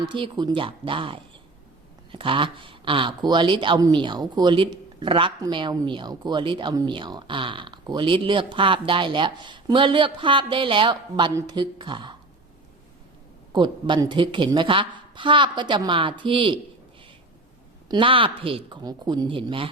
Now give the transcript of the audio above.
ที่คุณอยากได้ นะคะ ครูอลิสเอาเหมียวครูอลิสรักแมวเหมียวครูอลิสเอาเหมียวครูอลิสเลือกภาพได้แล้ว เมื่อเลือกภาพได้แล้วบันทึกค่ะ กดบันทึกเห็นไหมคะ ภาพก็จะมาที่ หน้าเพจของคุณเห็นไหม